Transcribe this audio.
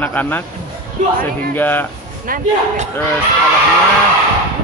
Anak-anak sehingga sekolahnya.